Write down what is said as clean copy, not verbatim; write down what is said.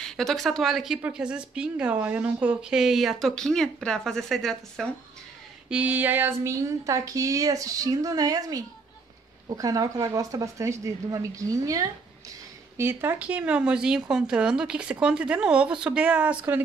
Eu tô com essa toalha aqui porque às vezes pinga, ó. Eu não coloquei a touquinha pra fazer essa hidratação. E a Yasmin tá aqui assistindo, né, Yasmin? O canal que ela gosta bastante de uma amiguinha. E tá aqui, meu amorzinho, contando. O que que você conta de novo sobre as crônicas.